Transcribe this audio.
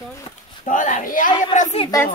Todavía hay brasitas.